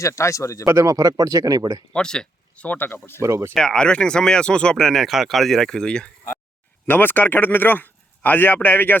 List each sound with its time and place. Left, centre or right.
0.0 s speech: left
0.6 s speech: right
1.9 s speech: centre
2.6 s speech: left
3.2 s speech: right
3.5 s speech: centre
6.8 s speech: left